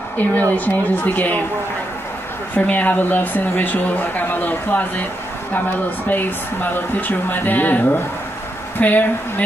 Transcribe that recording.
It really changes the game. For me, I have a love center ritual. I got my little closet, got my little space, my little picture of my dad. Yeah. Prayer,